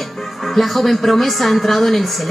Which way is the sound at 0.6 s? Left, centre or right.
Centre.